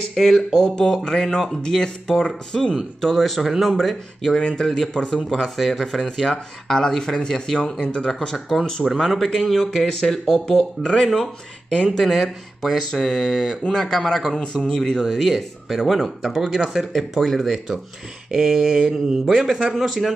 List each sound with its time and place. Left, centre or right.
0.1 s speech: centre
0.6 s speech: centre
4.3 s speech: left
5.3 s speech: centre; by 8.1 s left
8.5 s speech: centre